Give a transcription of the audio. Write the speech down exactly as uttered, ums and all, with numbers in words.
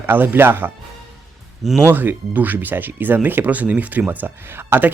Але, бляха, ноги дуже бісячі, і за них я просто не міг втриматися. А так.